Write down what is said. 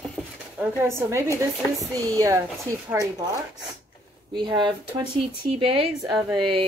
Okay, so maybe this is the tea party box. We have 20 tea bags of a